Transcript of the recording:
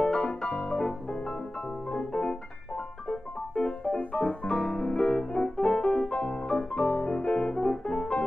(no speech)